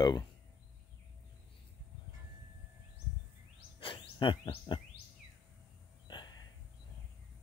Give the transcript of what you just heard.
Over.